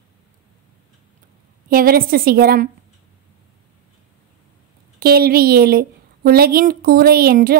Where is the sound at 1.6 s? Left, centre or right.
Right.